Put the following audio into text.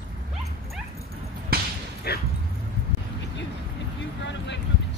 If you run away from it.